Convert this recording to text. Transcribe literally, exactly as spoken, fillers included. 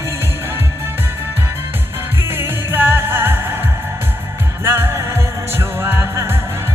그가 나는 좋아.